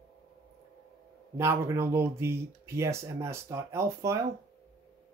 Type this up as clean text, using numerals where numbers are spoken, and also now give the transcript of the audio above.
Now we're going to load the psms.elf file.